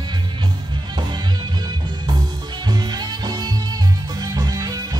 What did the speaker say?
(no speech)